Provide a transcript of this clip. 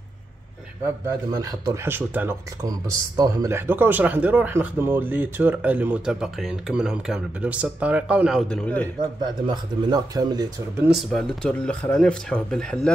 الحباب بعد ما نحطوا الحشو تاعنا قلت لكم بسطوه مليح. دوكا واش راح نديرو؟ راح نخدموا les tours المتبقيين، نكملهم كامل بنفس الطريقة ونعاود نولي. الحباب بعد ما خدمنا كامل les tours، بالنسبة لل tour الاخراني فتحوه بالحلال.